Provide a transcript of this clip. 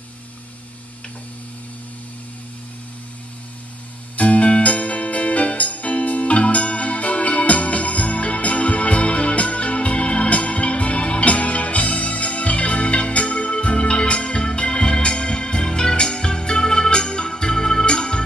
(no speech)